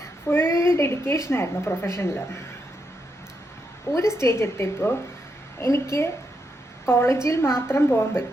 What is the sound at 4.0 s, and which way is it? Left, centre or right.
A woman's voice, left.